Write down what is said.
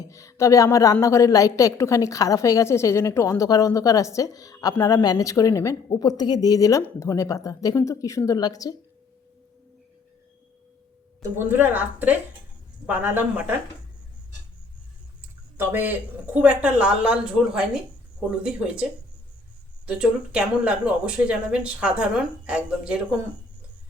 তবে আমার রান্নাঘরের লাইটটা একটুখানি খারাপ হয়ে গেছে, সেই জন্য একটু অন্ধকার অন্ধকার আসছে, আপনারা ম্যানেজ করে নেবেন। উপর থেকে দিয়ে দিলাম ধনে পাতা, দেখুন তো কী সুন্দর লাগছে। তো বন্ধুরা, রাত্রে বানালাম মাটন, তবে খুব একটা লাল লাল ঝোল হয়নি, হলুদই হয়েছে। তো চলুন, কেমন লাগলো অবশ্যই জানাবেন। সাধারণ একদম যেরকম।